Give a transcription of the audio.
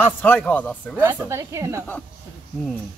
মাছ ছাড়াই খাওয়া যাচ্ছে, বুঝেছো? আচ্ছা, তাহলে খেয়ে নাও। হুম।